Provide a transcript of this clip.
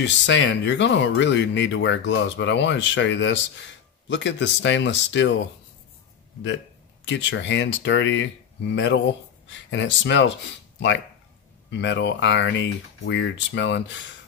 You sand, you're going to really need to wear gloves, but I wanted to show you this. Look at the stainless steel that gets your hands dirty, metal, and it smells like metal, irony, weird smelling.